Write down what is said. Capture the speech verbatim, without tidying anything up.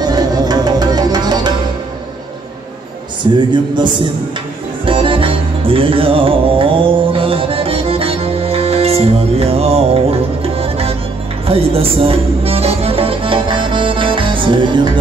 Sevgimda sen yagona, sevar yorim qaydasan? Sevgimda.